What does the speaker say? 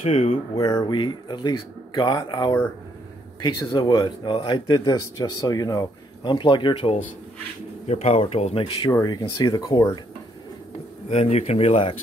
Two, where we at least got our pieces of wood. Now, I did this just so you know. Unplug your tools, your power tools. Make sure you can see the cord. Then you can relax.